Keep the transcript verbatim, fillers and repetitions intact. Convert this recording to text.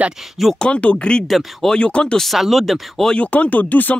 That you come to greet them, or you come to salute them, or you come to do something.